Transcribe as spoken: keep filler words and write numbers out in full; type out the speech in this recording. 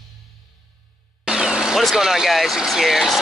What is going on, guys? It's here.